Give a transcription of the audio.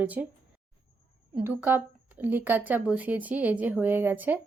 2 cup liquor চা বসিয়েছি, এই যে হয়ে গেছে।